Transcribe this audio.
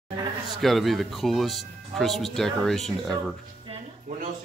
It's got to be the coolest Christmas decoration ever.